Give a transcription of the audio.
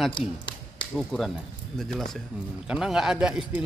Mati. Itu ukurannya. Udah jelas ya. Karena nggak ada istilah.